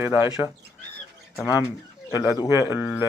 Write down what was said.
السيدة عائشة. تمام. الأدوية.